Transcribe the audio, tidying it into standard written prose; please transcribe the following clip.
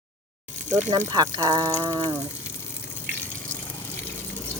รดน้ำผักค่ะ